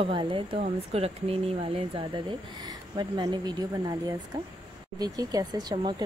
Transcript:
वाले हैं, तो हम इसको रखने नहीं वाले हैं ज़्यादा देर, बट मैंने वीडियो बना लिया इसका। देखिए कैसे चमक।